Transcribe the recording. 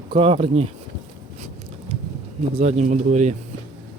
Перукарні на задньому дворі.